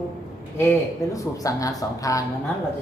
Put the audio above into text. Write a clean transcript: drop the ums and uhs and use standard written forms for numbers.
A เป็นลูกสูบสั่งงาน 2 ทางดังนั้นเราจะ